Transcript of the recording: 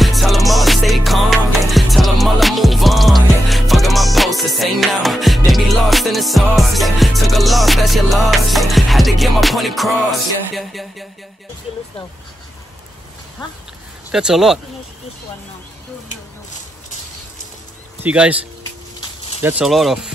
Tell them all to stay calm, yeah. Tell them all to move on, yeah. Fucking my post, this ain't now. They be lost in the sauce, yeah. Took a loss, that's your loss, yeah. Had to get my point across, yeah. Kilos daw. Huh? That's a lot. Finish this one now. No, no, no. See guys, that's a lot of.